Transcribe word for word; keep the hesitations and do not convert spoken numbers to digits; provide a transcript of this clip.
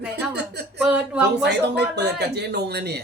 ได้นำเปิดดวง สงสัยต้องได้เปิดกับเจ๊นงแล้วเนี่ย